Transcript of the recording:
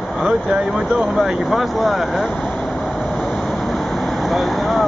Goed, ja, je moet toch een beetje vastleggen, hè? Ja.